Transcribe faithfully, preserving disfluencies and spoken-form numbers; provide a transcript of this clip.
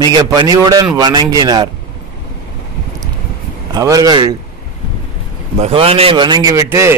மிக பணிவுடன் வணங்கினார். அவர்கள் பகவானை வணங்கிவிட்டு.